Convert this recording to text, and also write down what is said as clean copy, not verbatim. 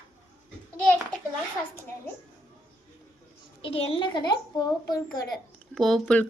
இது எடுத்துக்கலாம் ஃபர்ஸ்ட்ல. இது என்ன colour? Purple colour. Purple.